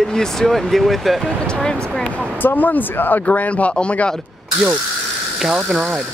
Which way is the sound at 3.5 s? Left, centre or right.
Left.